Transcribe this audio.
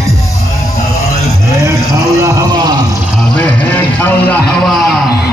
हे खौरा हवा, अबे हे खौरा हवा।